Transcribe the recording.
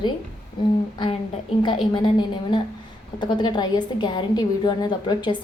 And ఇంకా ఏమైనా నేను ఏమైనా కొత్త కొత్తగా ట్రై చేస్తే గ్యారంటీ వీడియో అనేది అప్లోడ్ చేస్తాను.